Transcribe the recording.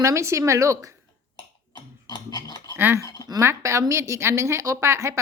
แล้วไม่ชิมอ่ะลูก อ่ะ มักไปเอามีดอีกอันนึงให้โอป้าให้ป